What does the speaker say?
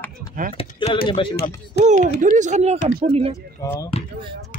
Ha? Kilala niya ba si Mabs? Oo, doon sa kanila kampo nila. Oo.